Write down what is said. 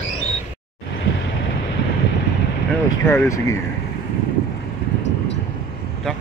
Now let's try this again.